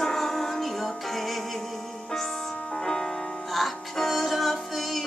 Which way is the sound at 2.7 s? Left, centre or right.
Centre.